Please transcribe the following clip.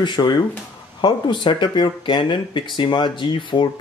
To show you how to set up your Canon Pixma G4